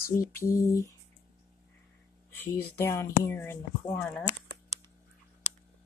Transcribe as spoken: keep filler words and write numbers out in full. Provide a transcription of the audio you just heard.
Sweet Pea, she's down here in the corner.